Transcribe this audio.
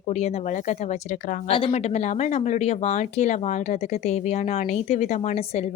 கூடிய அந்த வழக்கத்தை வச்சிருக்கிறாங்க. அது மட்டும் இல்லாமல் நம்மளுடைய வாழ்க்கையில வாழ்றதுக்கு தேவையான அனைத்து விதமான செல்வ.